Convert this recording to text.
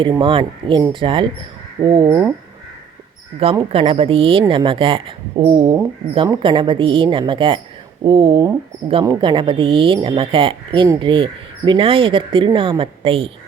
பெருமான் என்றால் ஓம் கம் கணபதியே நமக, ஓம் கம் கணபதியே நமக, ஓம் கம் கணபதியே நமக என்று விநாயகர் திருநாமத்தை.